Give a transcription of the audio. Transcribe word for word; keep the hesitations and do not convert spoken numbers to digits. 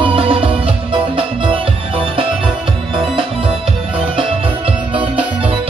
(no speech)